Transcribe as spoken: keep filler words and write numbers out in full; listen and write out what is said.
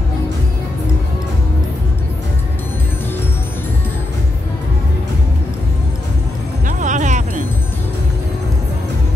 Not a lot happening.